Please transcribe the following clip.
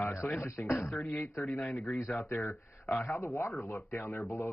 So interesting, 38, 39 degrees out there. How the water looked down there below.